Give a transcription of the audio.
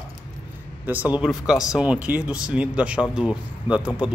Dessa lubrificação aqui do cilindro da chave da tampa do